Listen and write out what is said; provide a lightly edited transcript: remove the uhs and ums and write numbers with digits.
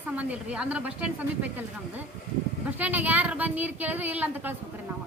ಸಂಬಂಧ ಇಲ್ರಿ. ಅಂದ್ರೆ ಬಸ್ ಸ್ಟ್ಯಾಂಡ್ ಸಮೀಪ ಐತಲ್ರಿ ನಮ್ದು. ಬಸ್ ಸ್ಟ್ಯಾಂಡ್ನಾಗ ಯಾರು ಬಂದು ನೀರು ಕೇಳಿದ್ರು ಇಲ್ಲ ಅಂತ ಕಳಿಸ್ಬೇಕ್ರಿ ನಾವು.